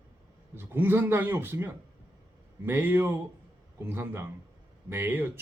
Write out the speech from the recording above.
그래서 공산당이 없으면 没有共产党，没有。